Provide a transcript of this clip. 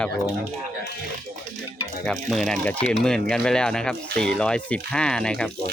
ครับผม นะครับ มื้อนั้นก็ชื่นมื่นกันไปแล้วนะครับ 415 นะครับผม